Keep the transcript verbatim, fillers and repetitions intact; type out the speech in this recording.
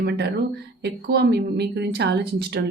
ఏమంటారు, ఎక్కువ మీ మీ గురించి ఆలోచించడం.